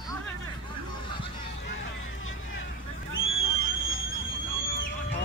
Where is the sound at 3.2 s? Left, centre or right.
Left.